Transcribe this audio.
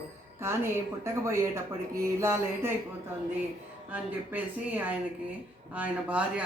కానీ పుట్టకపోయేటప్పటికి ఇలా లేట్ అయిపోతుంది అని చెప్పేసి ఆయనకి ఆయన భార్య.